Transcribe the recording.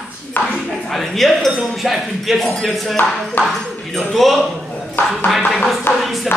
Ale niy to, co musiała w tym piecu piece. Ino to, słuchaj, te gospodyni se